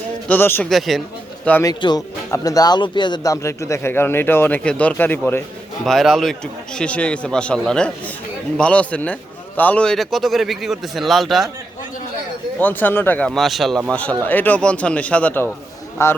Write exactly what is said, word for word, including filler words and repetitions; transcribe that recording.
তো দর্শক দেখেন, তো আমি একটু আপনাদের আলু পেঁয়াজের দামটা একটু দেখাই, কারণ এটাও অনেকে দরকারই পড়ে। ভাইয়ের আলু একটু শেষ হয়ে গেছে মাশাল্লাহ। রে ভালো আছেন না? তো আলু এটা কত করে বিক্রি করতেছেন? লালটা পঞ্চান্ন টাকা, মাশাল্লাহ মাশাল্লাহ। এটাও পঞ্চান্ন, সাদাটাও। আর।